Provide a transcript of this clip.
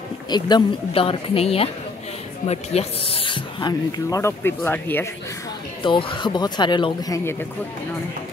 एकदम डार्क नहीं है, but yes and lot of people are here. तो बहुत सारे लोग हैं, ये देखो इन्होंने।